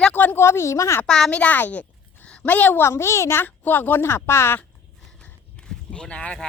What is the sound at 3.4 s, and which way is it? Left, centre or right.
A woman's voice, left.